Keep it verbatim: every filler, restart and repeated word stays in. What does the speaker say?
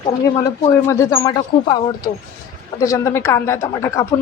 कारण की मला पोहेमध्ये टमाटा खूप आवडतो. मग त्याच्यानंतर मी कांदा टमाटा कापून.